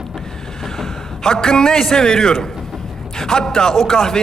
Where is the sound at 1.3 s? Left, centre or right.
Left.